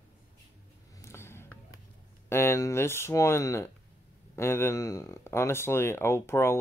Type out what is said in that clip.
And this one, and then honestly, I'll probably